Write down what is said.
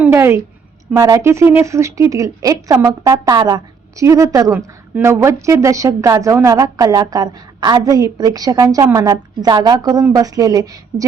मंडळी, मराठी सिनेसृष्टीतील एक चमकता तारा, चिरतरुण, 90चे दशक गाजवणारा कलाकार, आजही प्रेक्षकांच्या मनात जागा करून बसलेले.